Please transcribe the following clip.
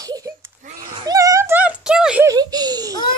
No, don't kill me.